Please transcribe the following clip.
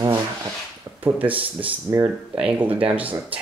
I put this mirror, I angled it down just a